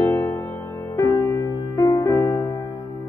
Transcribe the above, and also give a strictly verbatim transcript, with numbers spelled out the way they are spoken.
(no speech)